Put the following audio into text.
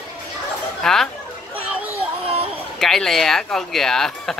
Hả? Cay lè hả con kìa.